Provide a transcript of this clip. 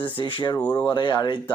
சிஷ்யர் ஒருவரை அழைத்தார்.